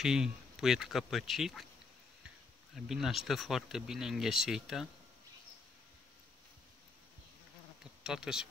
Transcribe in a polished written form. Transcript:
Și puiet căpăcit. Albina stă foarte bine înghesuită. Pe toată.